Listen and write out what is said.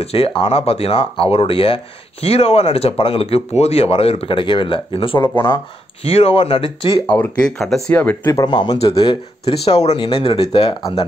ஆனால் பார்த்தீங்கன்னா அவருடைய ஹீரோவாக நடித்த படங்களுக்கு போதிய வரவேற்பு கிடைக்கவே இல்லை. இன்னும் சொல்லப்போனால் ஹீரோவாக நடித்து அவருக்கு கடைசியாக வெற்றி படமாக அமைஞ்சது த்ரிஷாவுடன் இணைந்து நடித்த அந்த